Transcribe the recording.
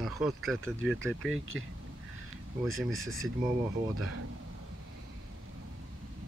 Находка — это 2 копейки 87-го года.